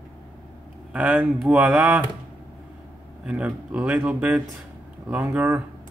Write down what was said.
And voila, in a little bit longer.